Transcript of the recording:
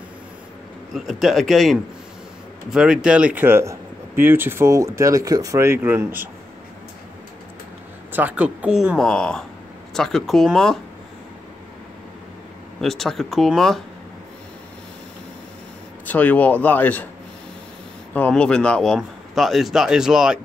Again, very delicate, beautiful, delicate fragrance. Takakuma. Takakuma. There's Takakuma. Tell you what, that is, oh, I'm loving that one. That is like